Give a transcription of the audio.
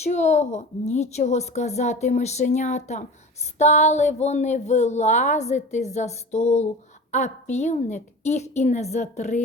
Нічого сказати мишенятам. Стали вони вилазити за столу, а півник їх і не затримав.